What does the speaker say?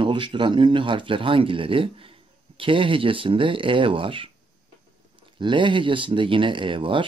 Oluşturan ünlü harfler hangileri? K hecesinde E var. L hecesinde yine E var.